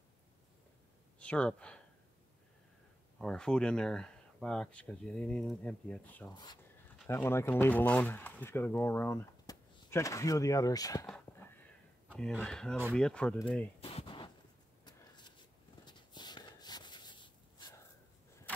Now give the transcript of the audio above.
Syrup or food in their box because you didn't even empty it. So that one I can leave alone. Just got to go around, check a few of the others, and that'll be it for today.